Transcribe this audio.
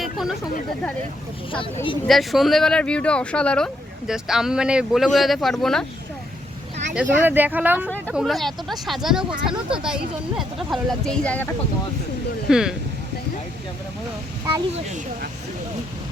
কোনো সমুদ্রের ধারে থাকলেই। যার সন্ধ্যেবেলার ভিউটা অসাধারণ, জাস্ট আমি মানে বলে বোঝাতে পারবো না। Just তোমাদের দেখালাম। আসলে এটা পুরো তোমরা এতটা সাজানো গোছানো তো, তাই জন্য এতটা ভালো লাগছে। এই জায়গাটা কত খুব সুন্দর লাগছে, তাই না?